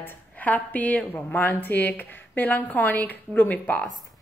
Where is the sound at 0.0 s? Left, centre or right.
Centre.